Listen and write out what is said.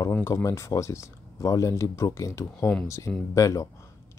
Cameroon government forces violently broke into homes in Belo.